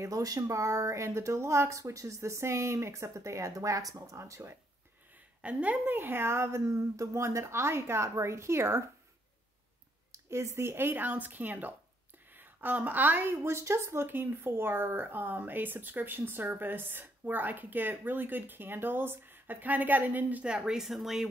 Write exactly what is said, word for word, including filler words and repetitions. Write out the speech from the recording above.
Lotion bar, and the deluxe, which is the same except that they add the wax melt onto it. And then they have, and the one that I got right here, is the eight ounce candle. Um, I was just looking for um, a subscription service where I could get really good candles. I've kind of gotten into that recently.